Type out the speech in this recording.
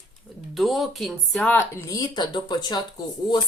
До кінця літа, до початку осені.